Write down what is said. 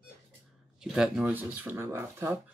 That noise is from my laptop.